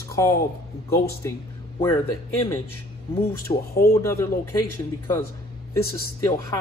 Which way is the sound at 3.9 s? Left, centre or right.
Centre.